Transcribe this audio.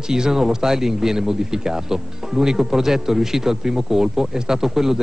Cisano lo styling viene modificato. L'unico progetto riuscito al primo colpo è stato quello del